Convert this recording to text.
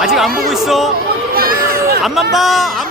아직 안 보고 있어. 앞만 봐.